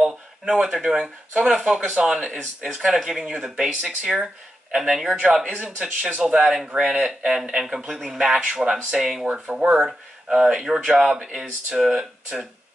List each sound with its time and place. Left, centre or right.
0.0 s speech: centre
5.6 s speech: centre
6.5 s speech: centre